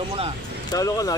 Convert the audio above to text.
Muna. Salo ka na.